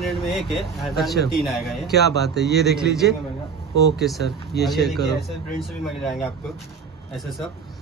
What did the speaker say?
में एक है, 1000 में तीन आएगा ये। क्या बात है, ये देख लीजिए। ओके सर, ये चेक करो। ऐसे प्रिंट्स भी मिल जाएंगे आपको ऐसे सब।